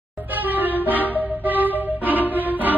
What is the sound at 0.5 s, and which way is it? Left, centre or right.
Music, right.